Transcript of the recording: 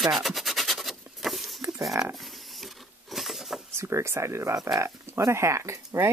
That. Look at that. Super excited about that. What a hack, right?